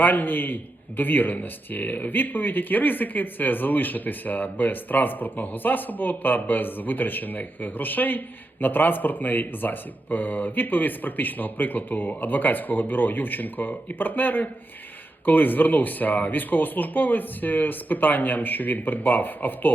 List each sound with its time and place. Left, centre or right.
0.0 s a man's voice: left